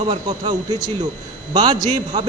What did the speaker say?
হওয়ার কথা উঠেছিল বা যেভাবে।